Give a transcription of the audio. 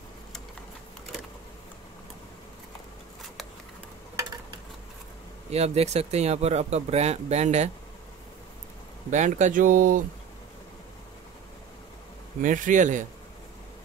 ये आप देख सकते हैं यहाँ पर आपका बैंड है। बैंड का जो मटेरियल है।